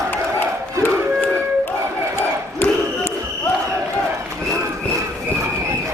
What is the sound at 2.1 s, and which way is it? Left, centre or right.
Battle cry, left.